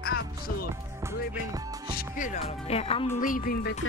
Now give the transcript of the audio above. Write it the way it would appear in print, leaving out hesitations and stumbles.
Absolute living shit out of me. Yeah, I'm leaving because.